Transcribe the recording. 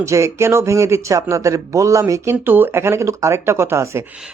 যে কেন ভেঙে দিচ্ছে আপনাদের বললামই, কিন্তু এখানে কিন্তু আরেকটা কথা আছে।